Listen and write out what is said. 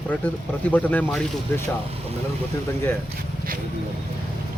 ಪ್ರತಿಭಟನೆ ಮಾಡಿದ ಉದ್ದೇಶ ತಮ್ಮೆಲ್ಲರಿಗೂ ಗೊತ್ತಿದ್ದಂಗೆ.